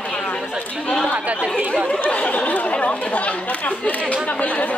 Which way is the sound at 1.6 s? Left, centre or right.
Right.